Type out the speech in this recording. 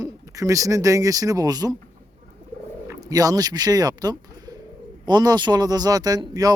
Kümesinin dengesini bozdum. Yanlış bir şey yaptım. Ondan sonra da zaten.